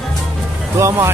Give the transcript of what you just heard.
Tuo.